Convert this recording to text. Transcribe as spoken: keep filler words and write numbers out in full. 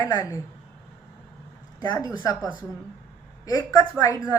आले. त्या दिवसापासून एकच वाईट झालं.